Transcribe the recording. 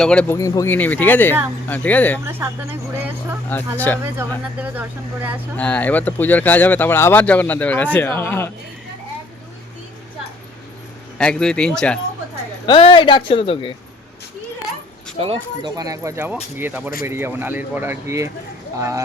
করে বুকিং ফুকিং নিবি, ঠিক আছে? হ্যাঁ, ঠিক আছে। তোমরা সাবধানে ঘুরে এসো, আচ্ছা। ভালোভাবে জগন্নাথ দেবের দর্শন করে আসো। হ্যাঁ, এবার তো পুজোর কাজ হবে, তারপর আবার জগন্নাথ দেবের কাছে। 1 2 3 4। এই ডাকছে তো তোকে। চলো দোকানে একবার যাবো, গিয়ে তারপরে বেরিয়ে যাবো। নাহলে এরপর আর গিয়ে।